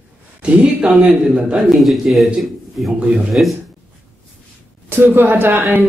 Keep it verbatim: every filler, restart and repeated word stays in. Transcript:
Ti kangen dila da nyingje je ji yonggu yore. Tulku hat da ein